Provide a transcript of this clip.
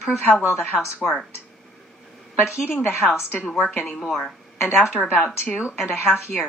Prove how well the house worked. But heating the house didn't work anymore, and after about 2.5 years,